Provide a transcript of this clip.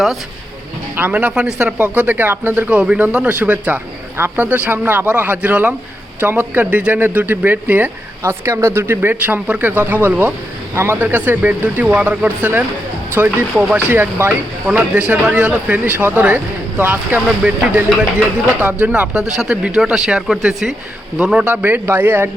আমেনা ফার্নিচারের পক্ষ থেকে আপনাদেরকে অভিনন্দন ও শুভেচ্ছা। আপনাদের সামনে আবারও হাজির হলাম চমৎকার ডিজাইনের দুটি বেড নিয়ে। আজকে আমরা দুটি বেড সম্পর্কে কথা বলবো। আমাদের কাছে এই বেড দুটি অর্ডার করছিলেন সৌদি প্রবাসী এক ভাই, ওনার দেশের বাড়ি হলো ফেনী সদরে। তো আজকে আমরা বেডটি ডেলিভারি দিয়ে দিব, তার জন্য আপনাদের সাথে ভিডিওটা শেয়ার করতেছি। দোনোটা বেড ভাই এক।